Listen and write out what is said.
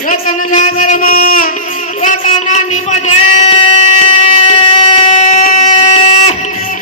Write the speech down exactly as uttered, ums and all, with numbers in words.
Ratan સાગરમાં Ratan નીપજે.